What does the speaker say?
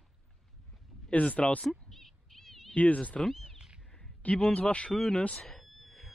Es ist draußen. Hier ist es drin. Gib uns was Schönes.